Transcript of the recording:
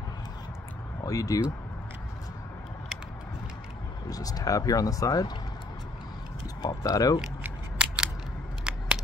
All you do, there's this tab here on the side. Just pop that out.